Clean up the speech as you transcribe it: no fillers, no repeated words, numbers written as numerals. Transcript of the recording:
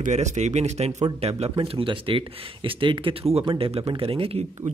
Whereas Fabian stand for development through the state. State के through अपन development करेंगे कि।